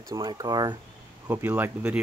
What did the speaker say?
To my car. Hope you like the video.